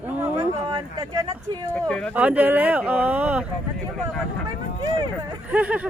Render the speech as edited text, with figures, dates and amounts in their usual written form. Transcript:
มาก่อนแต่เจอนัทชิว อ๋อเจอแล้วอ๋อ นัทชิวบอกว่าไปเมื่อกี้.